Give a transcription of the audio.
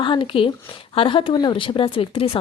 వివాహానికి అర్హత ఉన్న వృషభ రాశి వ్యక్తులు ఈ